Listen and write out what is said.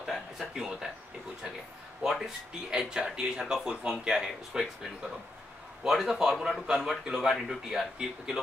होता है, ऐसा क्यों होता है, ये पूछा गया। What is THR? THR का फुल फॉर्म क्या है, उसको एक्सप्लेन करो। What is the formula to convert kilowatt into TR?